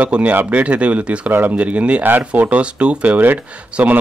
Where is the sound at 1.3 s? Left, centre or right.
Right.